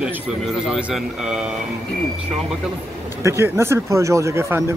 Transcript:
Açıklamıyoruz. O yüzden şu an bakalım. Peki nasıl bir proje olacak efendim?